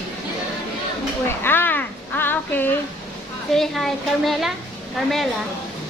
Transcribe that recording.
Wait, okay. Say hi, Carmela. Carmela.